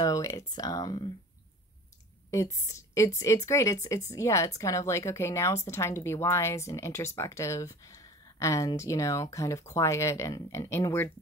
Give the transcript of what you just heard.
So it's great. It's kind of like, okay, now's the time to be wise and introspective and, you know, kind of quiet and inward.